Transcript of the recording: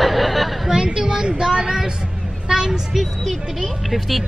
$21 times 53?